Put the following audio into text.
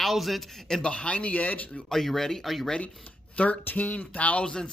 Thousandths, and behind the edge, are you ready? Are you ready? 13 thousandths.